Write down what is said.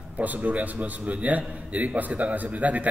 prosedur yang sebelum-sebelumnya. Jadi pas kita kasih perintah.